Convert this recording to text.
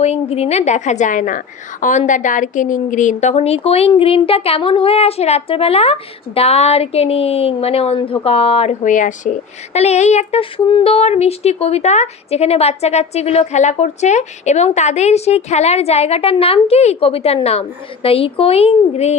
গ্রিনে দেখা যায় না। On the darkening green, তখন ইকোয়িং গ্রিনটা কেমন হয়ে আসে রাত্রেবেলা? ডার্কেনিং মানে অন্ধকার হয়ে আসে। তাহলে এই একটা সুন্দর মিষ্টি কবিতা, যেখানে বাচ্চা কাচ্চাগুলো খেলা করছে এবং তাদের সেই খেলার জায়গাটার নাম কি? কবিতার নাম the echoing green.